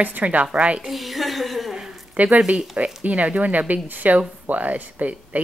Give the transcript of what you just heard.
It's turned off, right? They're going to be, you know, doing their big show for us, but they